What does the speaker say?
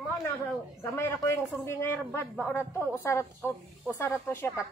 Mao na gamay ra ko yung sumbingay rabad, mao ra to, usa ra to siya.